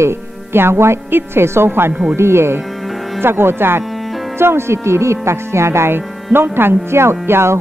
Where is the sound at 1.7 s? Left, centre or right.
Right.